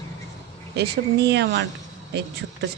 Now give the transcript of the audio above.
এসব নিয়ে আমার এই ছোট্ট।